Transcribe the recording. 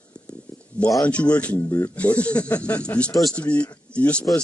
Why aren't you working, bro? You're supposed to be. You're supposed.